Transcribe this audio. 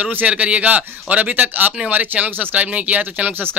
जरूर शेयर करिएगा। और अभी तक आपने हमारे चैनल को सब्सक्राइब नहीं किया है तो चैनल को सब्सक्राइब।